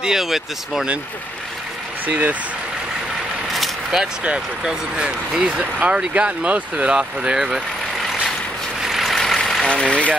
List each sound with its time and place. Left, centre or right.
0.0 s speech: centre
2.0 s speech: right
3.5 s vehicle: centre
4.0 s speech: centre
8.8 s vehicle: centre
9.1 s vehicle: centre
9.7 s speech: left